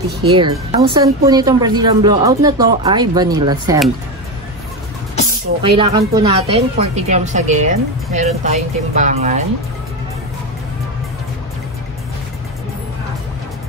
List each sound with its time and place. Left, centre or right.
0.3 s speech: centre
5.6 s speech: centre